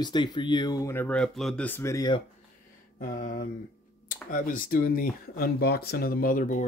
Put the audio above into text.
Tuesday for you whenever I upload this video. I was doing the unboxing of the motherboard.